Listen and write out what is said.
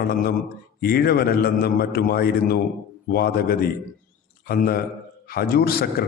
ആണെന്നും ഈഴവനല്ലെന്നും മറ്റുമായിരുന്നു വാദഗതി. അന്ന് ഹജൂർ.